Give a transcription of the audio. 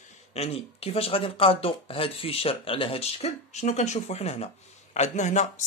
يعني كيفاش غادي نقادو هاد فيشر على هاد الشكل؟ شنو كنشوفو حنا هنا؟ عندنا هنا.